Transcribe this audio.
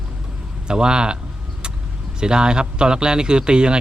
แต่ว่า เสียดายครับ ตอนแรกๆนี่คือตียังไง